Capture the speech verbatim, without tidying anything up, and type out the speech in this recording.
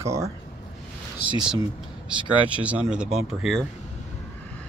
Car. See some scratches under the bumper here.